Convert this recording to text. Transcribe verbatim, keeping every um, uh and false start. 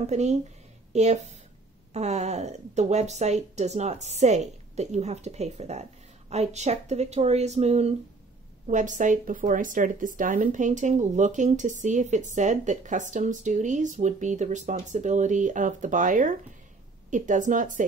Company if uh, the website does not say that you have to pay for that. I checked the Victoria's Moon website before I started this diamond painting, looking to see if it said that customs duties would be the responsibility of the buyer. It does not say.